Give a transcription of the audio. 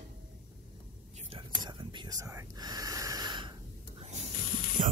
You've got it 7 psi.